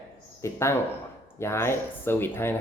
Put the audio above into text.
ติดตั้งย้าย service ให้นะ